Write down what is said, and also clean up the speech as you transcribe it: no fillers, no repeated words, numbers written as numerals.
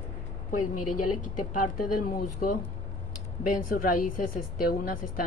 Pues miren, ya le quité parte del musgo. Ven sus raíces, unas están